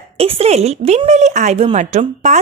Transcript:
இஸ்ரேலில் விண்வெளி ஆய்வு மற்றும்